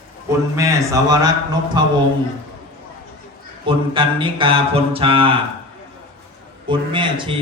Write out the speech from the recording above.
คุณแม่สวรักษ์นพวงศ์ คุณกันนิกาพลชา คุณแม่ชี